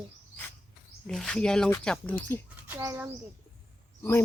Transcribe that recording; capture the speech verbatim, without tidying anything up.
เดี๋ยวยายลองจับดูสิ ยายลองเด็ด ไม่